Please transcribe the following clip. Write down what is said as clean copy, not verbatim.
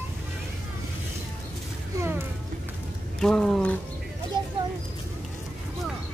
Wow.